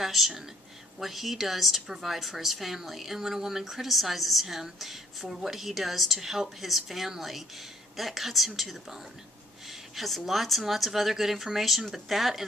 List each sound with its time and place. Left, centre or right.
0.0 s a woman's voice: centre
9.7 s a woman's voice: centre